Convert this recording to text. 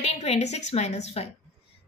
1326 minus 5.